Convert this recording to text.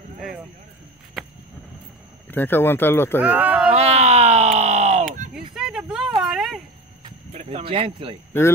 There you go. Tienes que aguantarlo hasta que. Oh! You said to blow on it. But gently. Leave it.